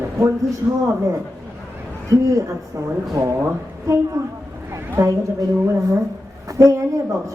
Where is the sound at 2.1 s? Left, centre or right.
Right.